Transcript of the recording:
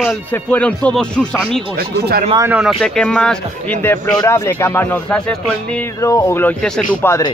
Se fueron todos sus amigos. Escucha, hermano, no sé qué más indeplorable que abandonase tú el libro o lo hiciese tu padre.